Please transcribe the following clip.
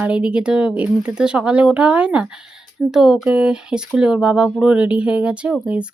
আর এদিকে তো এমনিতে তো সকালে ওঠা হয় না, তো ওকে স্কুলে ওর বাবা পুরো রেডি হয়ে গেছে, ওকে।